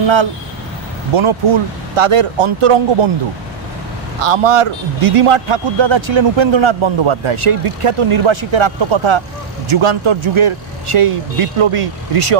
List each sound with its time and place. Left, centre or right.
0.0 s a man's voice: right
4.2 s a man's voice: right